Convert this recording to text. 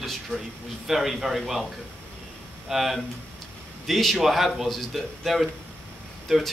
Industry was very, very welcome. The issue I had was that there were